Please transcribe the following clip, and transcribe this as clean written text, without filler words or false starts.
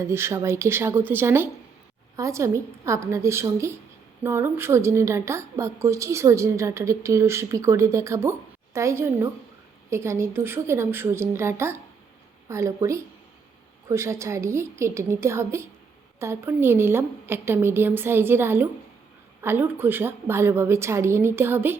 আপনাদের সবাইকে স্বাগত জানাই। আজ আমি আপনাদের সঙ্গে নরম সজনে ডাঁটা বা কচি সজনে ডাঁটার একটি রেসিপি করে দেখাবো। তাই জন্য এখানে 200 গ্রাম সজনে ডাঁটা ভালো করে খোসা ছাড়িয়ে কেটে নিতে হবে। তারপর নিয়ে নিলাম একটা মিডিয়াম সাইজের আলু। আলুর খোসা ভালোভাবে ছাড়িয়ে নিতে হবে।